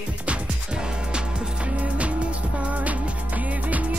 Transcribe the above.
The feeling is fine, giving you.